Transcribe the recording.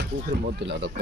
পুকুরের মধ্যে।